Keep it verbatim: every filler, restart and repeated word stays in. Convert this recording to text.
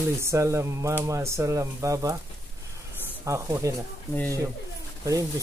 سلام ماما، سلام بابا، أخو هنا. إيه. شوف. بعدين.